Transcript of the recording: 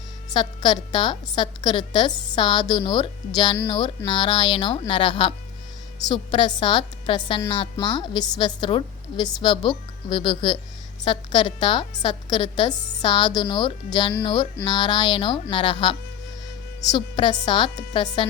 சத்கர்த்தா சத்கிருத்தஸ் சாதுனூர் ஜன்னூர் நாராயணோ நரஹ. சுப்ரசாத் பிரசன்னாத்மா விஸ்வஸ்ருட் விஸ்வபுக் விபுகு. சத்கர்த்தா சத்கிருத்தஸ் சாதுனூர் ஜன்னூர் நாராயணோ நரஹ. சுப்ரசாத்.